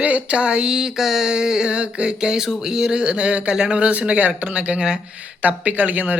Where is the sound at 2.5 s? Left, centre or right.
Centre.